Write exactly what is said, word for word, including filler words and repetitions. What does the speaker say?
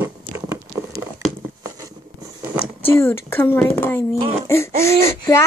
Dude, come right by me.